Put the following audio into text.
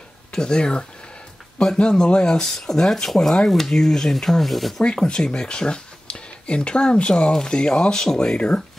to there. But nonetheless, that's what I would use in terms of the frequency mixer. In terms of the oscillator,